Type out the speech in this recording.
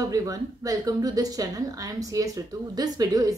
Everyone, welcome to this channel. I am CS Ritu. This video is